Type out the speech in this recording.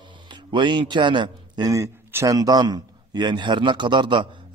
Ve in kâne yani çendan, yani her ne kadar da.